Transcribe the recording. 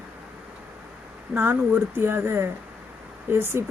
நானும் ஒருத்தியாக எஸ்சி.